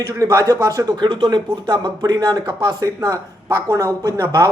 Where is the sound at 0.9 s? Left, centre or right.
Right.